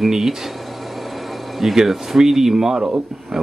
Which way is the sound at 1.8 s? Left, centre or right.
Centre.